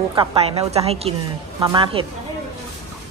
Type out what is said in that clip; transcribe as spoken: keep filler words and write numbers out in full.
กลับไปแม่อูจะให้กินมาม่าเผ็ด